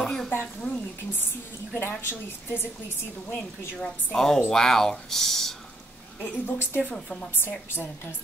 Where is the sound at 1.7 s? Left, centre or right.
Left.